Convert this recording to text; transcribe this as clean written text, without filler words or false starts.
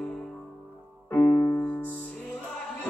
Sing like